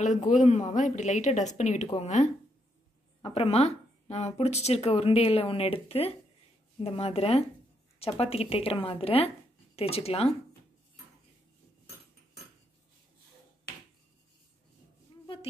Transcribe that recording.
அல்லது கோதுமை மாவை இப்படி லைட்டாக டஸ்ட் பண்ணி விட்டுக்கோங்க. அப்புறமா நான் பிடிச்சி வச்சிருக்க உருண்டையில் ஒன்று எடுத்து இந்த மாதிரி சப்பாத்திக்கு தேய்க்கிற மாதிரி தேய்ச்சிக்கலாம். ரொம்ப